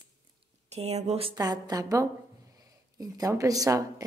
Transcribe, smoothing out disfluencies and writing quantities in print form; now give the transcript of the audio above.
tenha gostado, tá bom? Então, pessoal, é